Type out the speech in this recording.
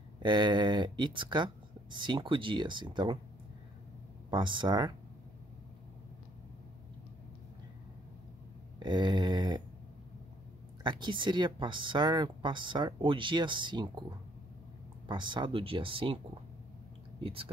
Itsuka, 5 dias. Então, passar. Aqui seria passar o dia 5. Passado o dia 5, Itsuka.